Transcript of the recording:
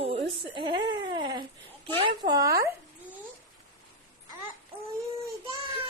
হ্যাঁ, K for.